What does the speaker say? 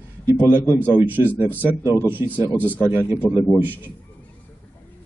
I poległym za ojczyznę w 100. rocznicę odzyskania niepodległości.